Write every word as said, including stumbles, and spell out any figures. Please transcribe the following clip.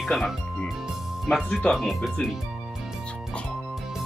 いかな。うん。祭りとはもう別に。そっか。